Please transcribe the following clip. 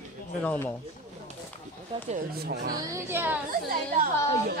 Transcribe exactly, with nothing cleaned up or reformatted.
在搞什么？十点十分。